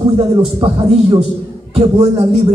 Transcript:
Cuida de los pajarillos que vuelan libres.